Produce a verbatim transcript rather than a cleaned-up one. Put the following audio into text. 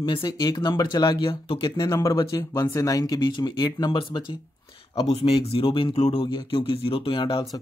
में से एक नंबर चला गया तो कितने नंबर बचे, वन से नाइन के बीच में एट नंबर्स बचे। अब उसमें एक जीरो भी इंक्लूड हो गया क्योंकि जीरो तो यहाँ डाल सकते।